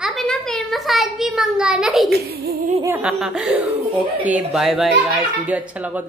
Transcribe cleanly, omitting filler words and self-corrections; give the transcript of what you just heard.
आप है ना फिर मसाज भी मंगाना ही। Okay bye bye guys, video अच्छा लगा।